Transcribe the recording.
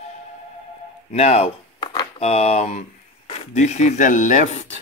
Now, this is the left.